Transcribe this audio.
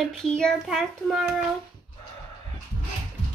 Pee your pants tomorrow?